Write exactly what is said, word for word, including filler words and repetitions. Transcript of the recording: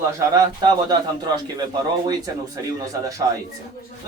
Жара, та вода там трошки випаровується, але все рівно залишається.